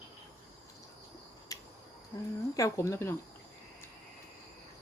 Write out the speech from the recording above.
แก้วขมนะพี่น้อง